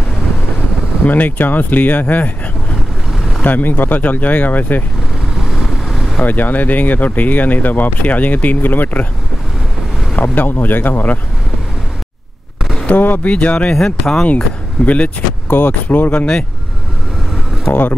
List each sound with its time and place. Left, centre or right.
1.0 s speech: left
3.4 s speech: left
5.4 s vehicle: centre
6.1 s speech: left
10.1 s speech: left
12.8 s speech: left
13.7 s speech: centre
15.5 s speech: left
17.6 s speech: left